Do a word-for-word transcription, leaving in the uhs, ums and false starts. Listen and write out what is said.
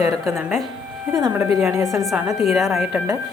ചേർക്കുന്നുണ്ട്. ഇത് നമ്മുടെ ബിരിയാണി എസൻസാണ്, തീരാറായിട്ടുണ്ട്.